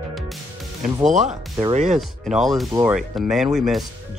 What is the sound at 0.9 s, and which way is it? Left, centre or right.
Speech, centre.